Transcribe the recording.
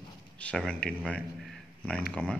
17 by 9 comma.